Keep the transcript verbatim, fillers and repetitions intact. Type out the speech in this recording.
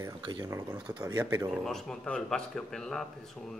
Aunque yo no lo conozco todavía, pero... Hemos montado el Basque Open Lab, es un